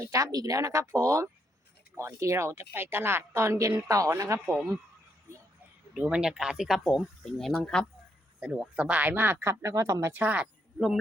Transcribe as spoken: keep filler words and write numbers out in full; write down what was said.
จับอีกแล้วนะครับผม ก่อนที่เราจะไปตลาดตอนเย็นต่อนะครับผม นี่ ดูบรรยากาศสิครับผม เป็นไงบ้างครับ สะดวกสบายมากครับ แล้วก็ธรรมชาติร่ม